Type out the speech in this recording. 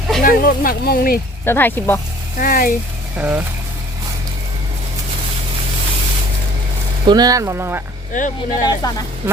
นั่งรถหมักมองนี่ จะถ่ายคลิปบ่ ใช่ เออปูเนื้อนั่นบ่น้องละ เออปูนั่นแหละ นะ.